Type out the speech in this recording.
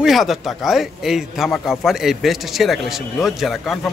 2000 টাকায় এই ধামাকা অফার, এই বেস্ট সেরা কালেকশনগুলো যারা কনফার্ম।